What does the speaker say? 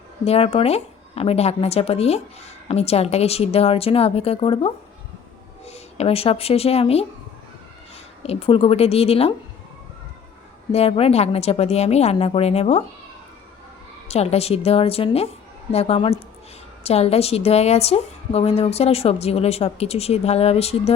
দেওয়ার পরে আমি ঢাকনা চাপা দিয়ে আমি চালটাকে সিদ্ধ হওয়ার জন্য অপেক্ষা করব। এবার সবশেষে আমি এই ফুলকপিটা দিয়ে দিলাম। দেওয়ার পরে ঢাকনা চাপা দিয়ে আমি রান্না করে নেব চালটা সিদ্ধ হওয়ার জন্যে। দেখো আমার চালটা সিদ্ধ হয়ে গেছে, গোবিন্দভোগ চাল আর সবজিগুলো সব কিছু ভালোভাবে সিদ্ধ।